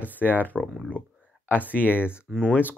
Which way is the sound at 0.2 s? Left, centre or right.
Left.